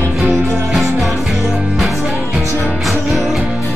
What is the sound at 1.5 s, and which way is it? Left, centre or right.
Music, right.